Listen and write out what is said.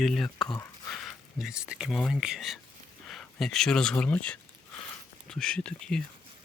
Біляка. Дивіться, такі маленькі ось. А якщо розгорнуть, то ще такі.